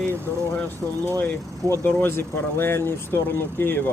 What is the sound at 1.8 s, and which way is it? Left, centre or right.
Speech, left.